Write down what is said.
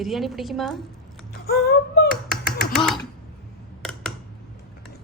பிரியாணி பிடிக்குமா?